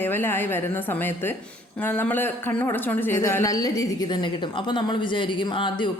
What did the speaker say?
ലെവലായി വരുന്ന സമയത്ത് നമ്മൾ കണ്ണുടച്ചുകൊണ്ട് ചെയ്താൽ നല്ല രീതിക്ക് തന്നെ കിട്ടും. അപ്പോൾ നമ്മൾ വിചാരിക്കും ആദ്യമൊക്കെ.